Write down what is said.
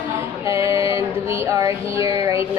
And we are here right now.